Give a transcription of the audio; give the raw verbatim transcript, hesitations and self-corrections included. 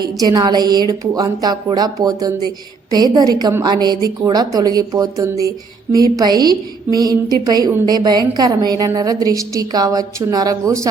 జనాల ఏడుపు అంతా కూడా పోతుంది. పేదరికం అనేది కూడా తొలగిపోతుంది. మీపై, మీ ఇంటిపై ఉండే భయంకరమైన నరదృష్టి కావచ్చు, నరఘోష.